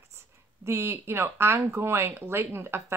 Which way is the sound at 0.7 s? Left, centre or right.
Right.